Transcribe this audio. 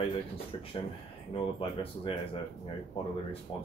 Vasoconstriction in all the blood vessels there as a bodily response.